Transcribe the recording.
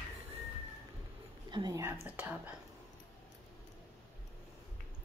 And then you have the tub.